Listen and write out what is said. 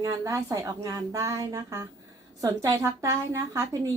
งานได้ใส่ออกงานได้นะคะ สนใจทักได้นะคะเพนี